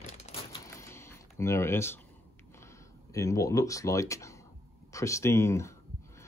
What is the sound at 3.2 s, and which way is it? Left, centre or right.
Speech, centre.